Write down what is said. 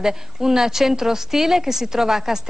Un centro stile che si trova a Castel.